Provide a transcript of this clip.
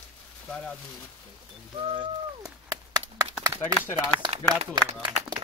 Parádny úspech, takže... Tak ešte raz, gratulujem vám.